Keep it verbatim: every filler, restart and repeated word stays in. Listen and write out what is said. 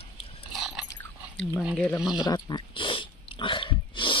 मग गेलं मग राहत नाही.